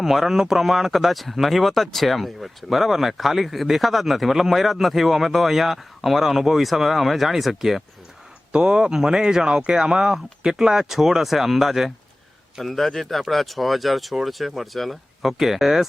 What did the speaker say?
મરણનું પ્રમાણ કદાચ નહિવત જ છે એમ. નહિવત છે. બરાબર ને? ખાલી દેખાતા જ નથી, મતલબ મર્યા જ નથી એવું અમે તો અહીંયા અમારા અનુભવ હિસાબે અમે જાણી શકીએ. તો મને એ જણાવો કે આમાં કેટલા છોડ હશે અંદાજે? અંદાજિત આપણા 6000 છોડ છે મરચાના. ઓકે.